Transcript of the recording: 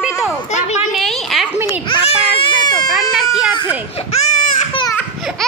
তো পাপা নেই, এক মিনিট, পাপা আসবে তো, কান্নার কি আছে?